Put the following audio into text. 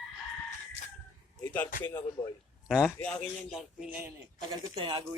Eh, dark pen ako, boy. Ha? Eh, akin yan, dark pen na yan eh. Tagal ko tinago.